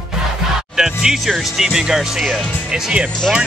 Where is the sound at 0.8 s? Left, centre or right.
Centre.